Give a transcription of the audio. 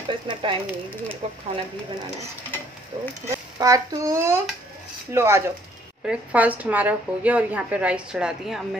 पर इतना टाइम नहीं है क्योंकि मेरे को अब खाना भी बनाना है। तो बस पार्थू लो आ जाओ। ब्रेकफास्ट हमारा हो गया और यहाँ पे राइस चढ़ा दिए। अब मैं।